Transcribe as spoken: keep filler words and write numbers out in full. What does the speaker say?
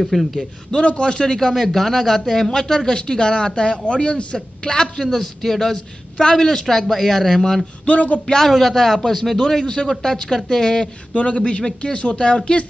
Film के। दोनों Costa Rica में गाना गाते हैं, मटर गश्ती गाना आता है, audience claps in the theatres, fabulous track by A R Rahman. दोनों को प्यार हो जाता है आपस में, दोनों एक दूसरे को टच करते हैं, दोनों के बीच में किस होता है और किस।